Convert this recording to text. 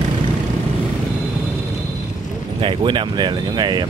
Những ngày cuối năm này là những ngày.